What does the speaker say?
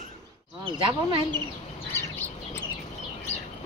হ্যাঁ, যাবো না হলে।